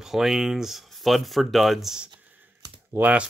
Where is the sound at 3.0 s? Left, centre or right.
Right.